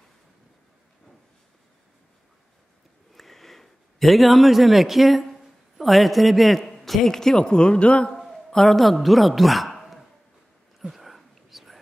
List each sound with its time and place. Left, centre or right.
3.2 s a sound: centre
6.6 s a man's voice: centre
7.3 s speech: left
8.5 s a woman's voice: centre
10.9 s whispering: centre